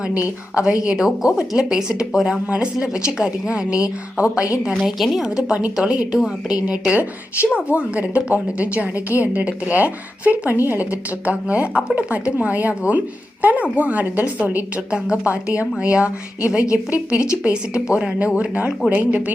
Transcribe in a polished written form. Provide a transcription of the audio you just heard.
அண்ணி, அவ ஏதோ கோபத்துல பேசிட்டு போறா, மனசுல வச்சுக்காதீங்க அண்ணி, அவ பையன் தானே, என்னையாவது பண்ணி தொலையட்டும் அப்படின்னுட்டு சிவாவும் அங்கிருந்து போனதும் ஜானகி அந்த இடத்துல ஃபீல் பண்ணி அழுதுட்டு இருக்காங்க. அப்படின்னு பார்த்து மாயாவும் தனாவும் ஆறுதல் சொல்லிட்டு இருக்காங்க. பாத்தியா மாயா, இவ எப்படி பிரிச்சு பேசிட்டு போறான்னு, ஒரு நாள் கூட இந்த